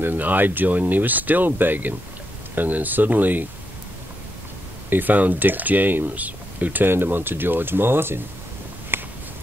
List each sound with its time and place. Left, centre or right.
0.0 s speech: right
4.8 s speech: right
8.9 s a sound: right